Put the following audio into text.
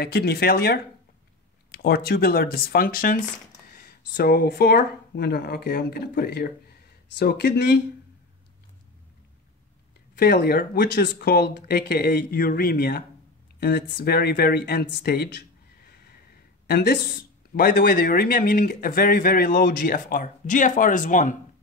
Kidney failure or tubular dysfunctions. So 4, okay, I'm gonna put it here. So kidney failure, which is called AKA uremia, and it's very, very end stage. And this, by the way, the uremia meaning a very, very low GFR. GFR is 1.